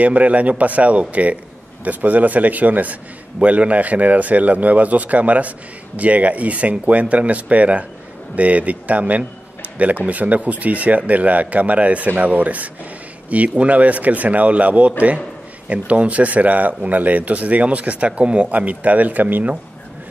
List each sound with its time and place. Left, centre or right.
0.0 s a man's voice: right